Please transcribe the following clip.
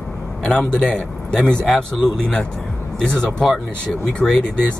And I'm the dad. That means absolutely nothing. This is a partnership. We created this.